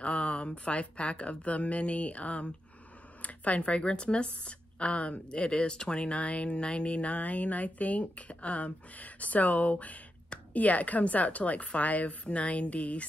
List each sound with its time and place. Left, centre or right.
0.0 s speech: left